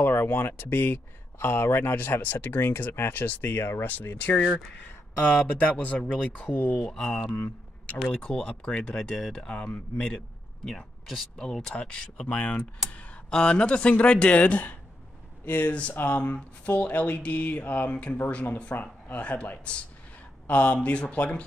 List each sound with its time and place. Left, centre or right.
0.0 s speech: left
5.6 s speech: centre
8.2 s speech: centre
10.7 s speech: centre
12.9 s a sound: left
13.3 s speech: centre; by 16.2 s left
16.2 s speech: centre